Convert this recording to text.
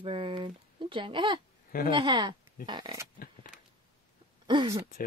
Bird. All right.